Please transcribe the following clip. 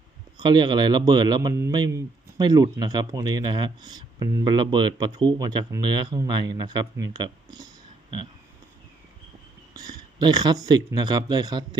เขาเรียกอะไรระเบิดแล้วมันไม่หลุดนะครับ พวกนี้นะฮะมันระเบิดปะทุมาจากเนื้อข้างในนะครับนี่ครับ ได้คลาสสิกนะครับได้คลาสสิก